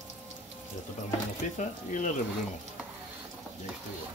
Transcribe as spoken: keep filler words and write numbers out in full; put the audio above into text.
Le tapamos una pieza y la revolvemos. Ya estuvo.